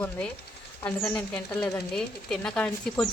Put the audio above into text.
ఉంది, అందుకని నేను తింటలేదండి. తిన్న కాడి కొంచెం.